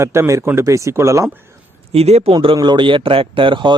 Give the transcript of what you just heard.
மேற்கொண்டு பேசிக்கொள்ளலாம். இதே போன்று உங்களுடைய டிராக்டர்,